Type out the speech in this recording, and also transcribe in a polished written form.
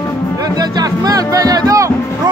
Desde Yasmel Peguedó.